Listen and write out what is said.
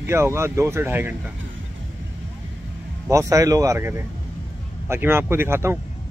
क्या होगा 2 से 2.5 घंटा। बहुत सारे लोग आ रखे थे। बाकी मैं आपको दिखाता हूँ।